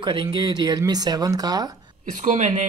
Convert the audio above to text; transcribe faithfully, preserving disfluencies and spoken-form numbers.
करेंगे Realme seven का। इसको मैंने।